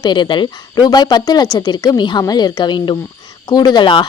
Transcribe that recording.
பெறுதல் ரூபாய் 10 லட்சத்திற்கு மிகாமல் இருக்க வேண்டும். கூடுதலாக.